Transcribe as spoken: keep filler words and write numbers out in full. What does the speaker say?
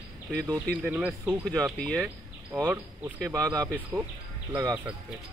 तो ये दो तीन दिन में सूख जाती है और उसके बाद आप इसको लगा सकते हैं।